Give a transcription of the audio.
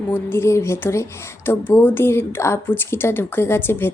মন্দিরের ভেতরে। তো বৌদির আর পুচকিটা ঢুকে গেছে।